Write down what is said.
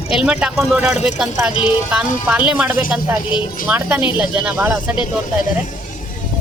Helmet ಹಾಕೊಂಡು ಓಡಾಡಬೇಕಂತಾಗಲಿ, ಕಾನೂನು ಪಾಲನೆ ಮಾಡಬೇಕಂತಾಗಲಿ ಮಾಡ್ತಾನೆ ಇಲ್ಲ. ಜನ ಭಾಳ ಅಸಡ್ಡೆ ತೋರ್ತಾ ಇದ್ದಾರೆ.